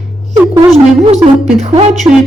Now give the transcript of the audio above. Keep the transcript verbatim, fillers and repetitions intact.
І кожний вузлик підхвачується.